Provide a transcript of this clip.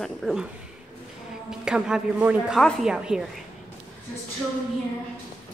Sunroom. Come have your morning coffee out here. There's children here.